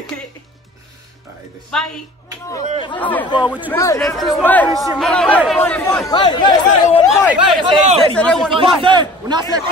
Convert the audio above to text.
All right, bye. I'm gonna go with you. We're not.